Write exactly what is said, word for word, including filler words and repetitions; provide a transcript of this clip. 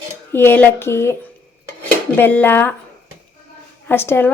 ಏಲಕ್ಕಿ, ಬೆಲ್ಲ ಅಷ್ಟೇ ಅಲ್ವಾ?